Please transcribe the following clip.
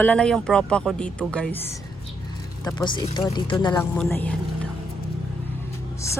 Wala na yung propa ko dito, guys. Tapos ito, dito na lang muna yan. So,